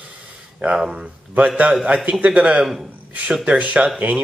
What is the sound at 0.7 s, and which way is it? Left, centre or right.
Speech, centre.